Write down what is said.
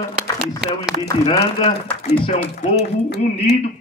Isso é um Ibitiranga, isso é um povo unido.